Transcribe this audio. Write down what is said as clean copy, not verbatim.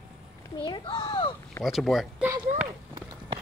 Come here. Watch it, boy. Dad, look.